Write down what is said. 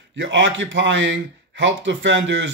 You're occupying help defenders.